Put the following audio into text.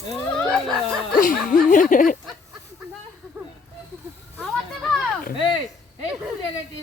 আমার দেবো। এই এই খুলে গেছি।